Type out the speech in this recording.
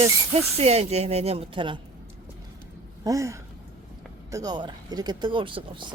횟수야 이제 내년부터는. 아휴, 뜨거워라. 이렇게 뜨거울 수가 없어.